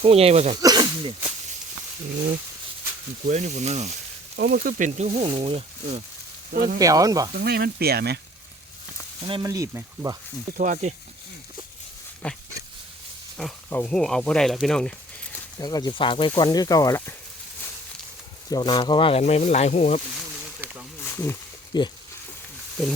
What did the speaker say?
หูใหญ่บ่สั่น นี่ มันกล้วยนี่ผมนั่นเหรอ เอามันคือเป็นถึงหูหนูอยู่ เออ มันเปรี้ยวมันบ่ ข้างในมันเปียไหมข้างในมันรีบไหม บ่ทั่วติไปเอาเขาหูเอาพอได้แล้วพี่น้องเนี่ยแล้วก็จะฝากไว้ก่อนคือเก่าละเดี๋ยวนาเขาว่ากันไหมมันหลายหูครับ เปียเป็น